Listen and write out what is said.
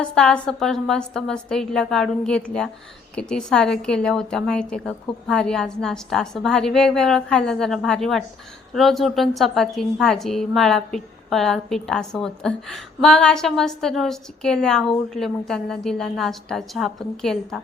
मस्त असं पण मस्त मस्त इडल्या काढून घेतल्या. किती साऱ्या केल्या होत्या माहिती आहे का. खूप भारी आज नाश्ता, असं भारी वेगवेगळं खायला जरा भारी वाटतं. रोज उठून चपाती न भाजी, मळा पीठ पळा पीठ असं होतं. मग अशा मस्त रोज केले. आहो उठले, मग त्यांना दिला नाश्ता, चहा पण केलता.